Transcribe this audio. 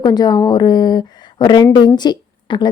கொஞ்சம் ஒரு 2 இன்ச்சு.